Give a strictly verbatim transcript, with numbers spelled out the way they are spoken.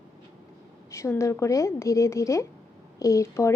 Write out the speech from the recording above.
সুন্দর করে ধীরে ধীরে। এরপরে।